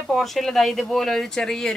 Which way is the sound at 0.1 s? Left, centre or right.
Centre.